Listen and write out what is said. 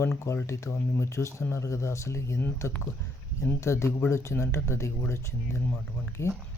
One క్వాలిటీతో ఉంది. మీరు చూస్తున్నారు కదా, అసలు ఎంత దిగుబడి వచ్చిందంటే అంత దిగుబడి వచ్చింది అనమాట మనకి.